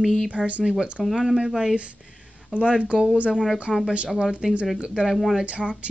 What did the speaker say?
Me personally, what's going on in my life, a lot of goals I want to accomplish, a lot of things that I want to talk to